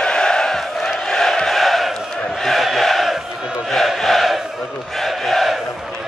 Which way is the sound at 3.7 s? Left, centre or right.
Centre.